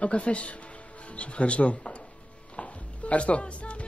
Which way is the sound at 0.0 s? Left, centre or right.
Left.